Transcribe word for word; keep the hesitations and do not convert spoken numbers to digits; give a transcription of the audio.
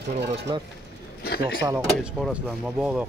Ko'raverasizlar. Yoqsa aloqaga chiqaverasizlar. Mabodo.